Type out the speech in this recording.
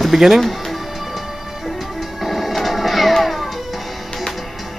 The beginning.